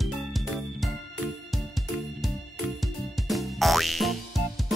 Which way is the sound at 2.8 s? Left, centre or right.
Centre.